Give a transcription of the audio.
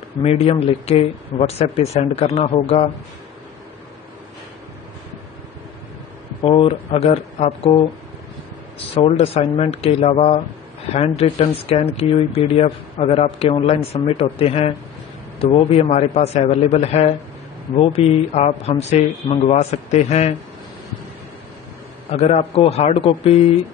Medium लिख के WhatsApp पे सेंड करना होगा। और अगर आपको सोल्ड असाइनमेंट के अलावा hand written scan की हुई पीडीएफ अगर आपके ऑनलाइन सबमिट होते हैं तो वो भी हमारे पास अवेलेबल है, वो भी आप हमसे मंगवा सकते हैं। अगर आपको हार्ड कॉपी